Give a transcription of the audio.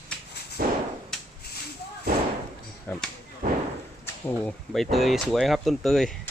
ครับ โอ้ใบเตยสวยครับต้นเตย